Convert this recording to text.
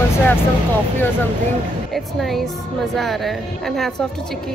Also have some coffee or something. It's nice, मज़ा आ रहा है। And hats off to Chiki.